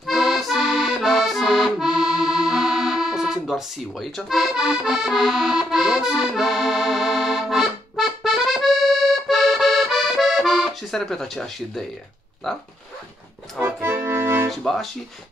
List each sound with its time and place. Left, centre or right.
0.0 s accordion: centre
12.4 s speech: centre
13.6 s accordion: right
14.5 s speech: centre